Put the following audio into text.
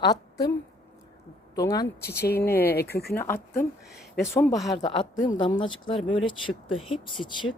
Attım. Donan çiçeğini köküne attım ve sonbaharda attığım damlacıklar böyle çıktı. Hepsi çıktı.